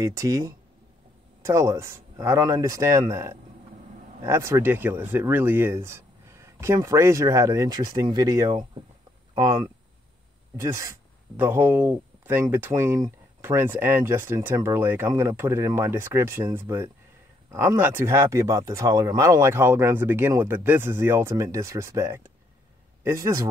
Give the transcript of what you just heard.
T? Tell us. I don't understand that. That's ridiculous. It really is. Kim Frazier had an interesting video on just the whole thing between Prince and Justin Timberlake. I'm going to put it in my descriptions, but I'm not too happy about this hologram. I don't like holograms to begin with, but this is the ultimate disrespect. It's just